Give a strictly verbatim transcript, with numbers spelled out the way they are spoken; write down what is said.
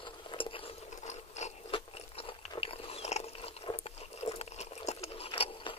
(no speech)